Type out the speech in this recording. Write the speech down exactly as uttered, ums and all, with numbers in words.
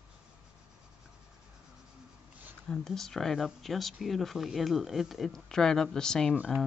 And this dried up just beautifully. It'll, it, it dried up the same as.